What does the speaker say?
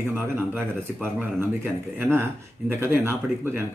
அதிகமாக நன்றாக ரசிப்பார்கள் என்ற நம்பிக்கை எனக்கு. ஏன்னா இந்த கதையை நான் படிக்கும்போது எனக்கு